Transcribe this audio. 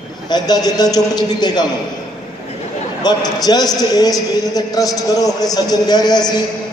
ایداں جداں چپ چپیتے کم ہو، بٹ جسٹ اس بزنس تے ٹرسٹ کرو۔ ہنے سچن کہہ رہیا سی۔